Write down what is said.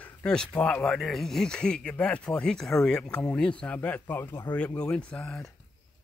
There's Spot right there. He Bat Spot, he could hurry up and come on inside. Bat Spot was gonna hurry up and go inside.